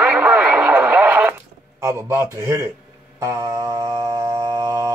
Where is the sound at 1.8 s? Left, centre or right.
Right.